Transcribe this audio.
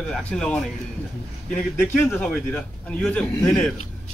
Vaccine लगाउन हिँडिदिन्छ, किनकि देखियो नि त सबैतिर। अनि यो चाहिँ हुँदैन हेर्नु।